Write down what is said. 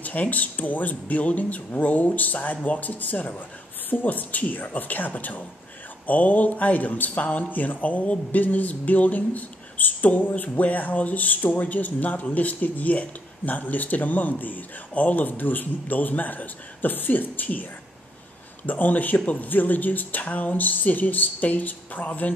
Tanks, stores, buildings, roads, sidewalks, etc. Fourth tier of capital. All items found in all business buildings, stores, warehouses, storages, not listed yet, not listed among these. All of those matters. The fifth tier, the ownership of villages, towns, cities, states, provinces,